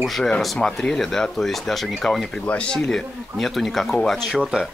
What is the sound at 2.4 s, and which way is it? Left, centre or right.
Speech, left.